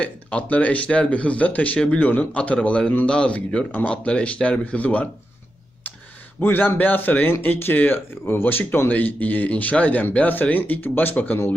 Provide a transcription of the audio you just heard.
Atlara eşdeğer bir hızla taşıyabiliyordun. At arabalarının daha hızlı gidiyor ama atlara eşdeğer bir hızı var. Bu yüzden Beyaz Saray'ın ilk Washington'da inşa eden Beyaz Saray'ın ilk başbakanı oluyor.